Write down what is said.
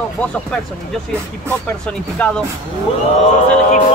Vos sos person y yo soy el hip hop personificado. Sos el hip.